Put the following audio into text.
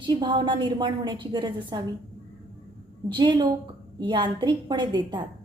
भावना निर्माण होण्याची गरज असावी. जे लोक यांत्रिकपणे देतात.